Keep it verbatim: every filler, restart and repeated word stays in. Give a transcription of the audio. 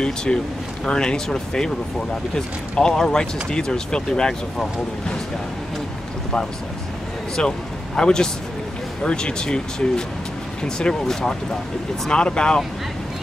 To earn any sort of favor before God, because all our righteous deeds are as filthy rags before a holy and just God. That's what the Bible says. So I would just urge you to, to consider what we talked about. It, it's not about